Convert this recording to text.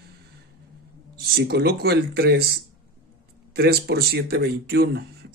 Si coloco el 3, 3 por 7, 21.